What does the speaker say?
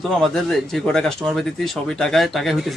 আমাদের যে কটা কাস্টমার পাইতেছি সবই টাকায় টাকায় হইতেছে।